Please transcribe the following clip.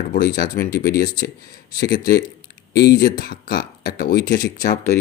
বড় এই জাজমেন্টটি বেরিয়ে এসছে। সেক্ষেত্রে এই যে ধাক্কা, একটা ঐতিহাসিক চাপ তৈরি।